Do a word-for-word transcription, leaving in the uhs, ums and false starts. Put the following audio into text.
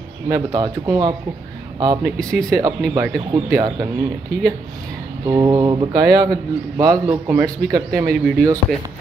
मैं बता चुका हूँ आपको, आपने इसी से अपनी बायोटेक ख़ुद तैयार करनी है, ठीक है। तो बकाया बाज़ लोग कमेंट्स भी करते हैं मेरी वीडियोस पे।